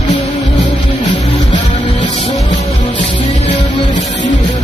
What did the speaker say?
And it's all filled with fear.